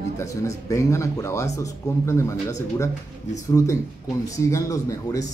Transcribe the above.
Invitaciones, vengan a Corabastos, compren de manera segura, disfruten, consigan los mejores